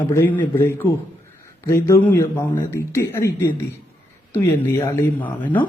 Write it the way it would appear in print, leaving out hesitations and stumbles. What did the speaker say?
ဘရိတ်နဲ့ဘရိတ်ကိုဘရိတ်သုံးခုရဲ့ပေါင်းလက်ဒီ1အဲ့ဒီ1ဒီသူ့ရဲ့နေရာလေးမှာပဲနော်။